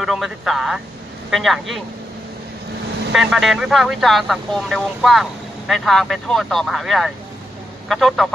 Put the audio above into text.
อุดมศึกษาเป็นอย่างยิ่ง เป็นประเด็นวิพากษ์วิจารณ์สังคมในวงกว้างในทางเป็นโทษต่อมหาวิทยาลัย กระทบต่อ